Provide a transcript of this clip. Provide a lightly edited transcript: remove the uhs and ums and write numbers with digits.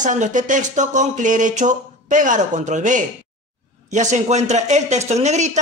Este texto con clic derecho, pegar o control V. Ya se encuentra el texto en negrita.